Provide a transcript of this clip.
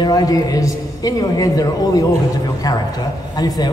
Their idea is, in your head there are all the organs of your character, and if they're